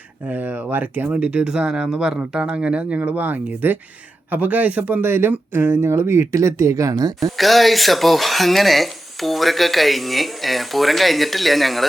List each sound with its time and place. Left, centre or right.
0.3 s speech: right
1.1 s speech: centre
5.0 s speech: right
7.2 s speech: centre